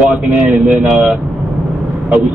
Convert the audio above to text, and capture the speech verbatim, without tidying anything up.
Walking in, and then uh, we.